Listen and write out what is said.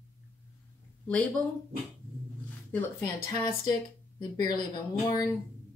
Label. They look fantastic. They barely been worn.